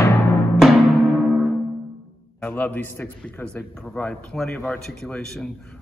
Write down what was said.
I love these sticks because they provide plenty of articulation.